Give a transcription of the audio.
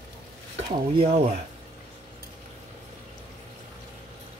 靠腰啊！